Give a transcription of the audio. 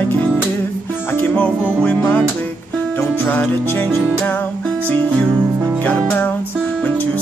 Like it if I came over with my clique. Don't try to change it now. See, you've gotta bounce when two.